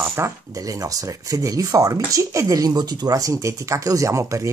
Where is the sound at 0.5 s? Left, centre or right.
Right.